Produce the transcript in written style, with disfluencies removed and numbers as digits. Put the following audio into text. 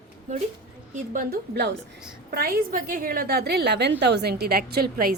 ನೋಡಿ, ಇದು ಬಂದು ಬ್ಲೌಸ್. ಪ್ರೈಸ್ ಬಗ್ಗೆ ಹೇಳೋದಾದರೆ 11,000 ಇದು ಆ್ಯಕ್ಚುಲ್ ಪ್ರೈಸ್.